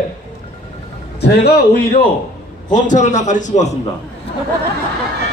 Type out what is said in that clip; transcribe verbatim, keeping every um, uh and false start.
제가 오히려 검찰을 다 가르치고 왔습니다.